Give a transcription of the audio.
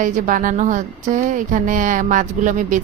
এই যে বানানো হচ্ছে, এখানে মাছগুলো আমি।